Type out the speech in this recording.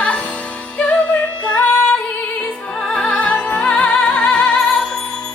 누굴까 이 사람.